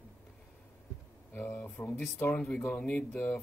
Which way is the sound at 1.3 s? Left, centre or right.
Left.